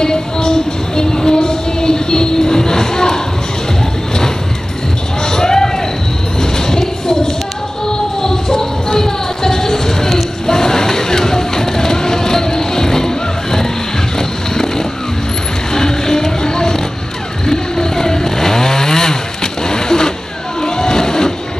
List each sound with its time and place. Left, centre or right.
0.0 s music: left
5.3 s a sound: centre
8.9 s music: centre
14.1 s vehicle: centre
15.7 s music: centre
17.5 s chainsaw: centre
20.6 s vehicle: left